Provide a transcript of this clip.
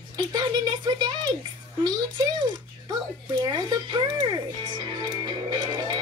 I found a nest with eggs. Me too. But where are the birds?